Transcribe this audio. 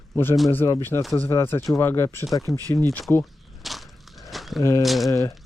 Możemy zrobić, na co zwracać uwagę przy takim silniczku.